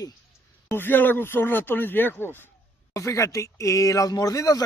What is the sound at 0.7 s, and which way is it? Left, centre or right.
Speech, left.